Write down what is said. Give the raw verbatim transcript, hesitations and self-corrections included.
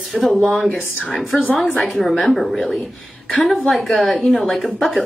For the longest time, for as long as I can remember, really. Kind of like a, you know, like a bucket.